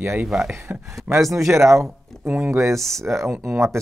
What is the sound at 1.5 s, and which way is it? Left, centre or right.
Speech, right.